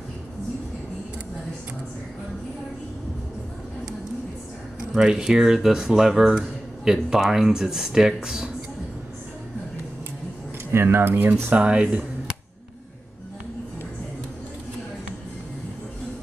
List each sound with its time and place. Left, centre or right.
4.9 s speech: centre
10.7 s speech: right
11.5 s speech: centre